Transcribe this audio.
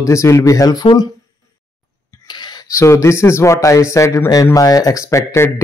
This will be helpful. So this is what I said in my expected.